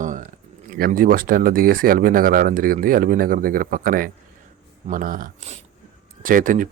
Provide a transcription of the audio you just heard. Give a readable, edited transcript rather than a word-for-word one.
MG bus స్టాండ్లో దిగేసి LB Nagar రావడం జరిగింది. ఎల్బీ నగర్ దగ్గర పక్కనే మన చైతన్య.